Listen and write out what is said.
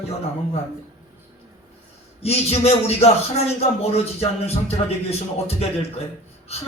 남은 거 아니에요. 이 즈음에 우리가 하나님과 멀어지지 않는 상태가 되기 위해서는 어떻게 해야 될까요?